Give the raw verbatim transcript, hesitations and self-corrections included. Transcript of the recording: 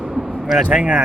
เวลาใช้งาน